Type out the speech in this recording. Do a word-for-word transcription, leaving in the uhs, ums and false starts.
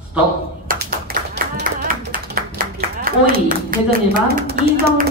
스톱. 오 위 대전 일반 이정.